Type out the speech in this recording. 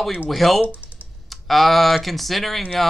Will. Considering